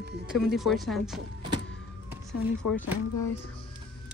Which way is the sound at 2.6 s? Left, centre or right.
Left.